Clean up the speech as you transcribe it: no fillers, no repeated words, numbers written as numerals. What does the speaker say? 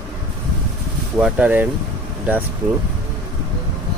Water and dust proof.